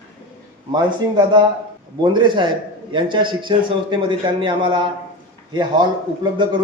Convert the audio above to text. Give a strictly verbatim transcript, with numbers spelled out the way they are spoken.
मानसिंगदादा बोंद्रे साहेब यांच्या शिक्षण संस्थेमध्ये त्यांनी आम्हाला हे हॉल उपलब्ध करून.